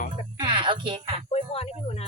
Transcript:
โอเคค่ะ อวยพรให้พี่หนูนะ